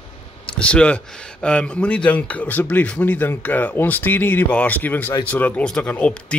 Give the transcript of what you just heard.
So, moenie dink, asseblief, moenie dink, ons stuur nie hierdie waarskuwings uit sodat ons nou kan op.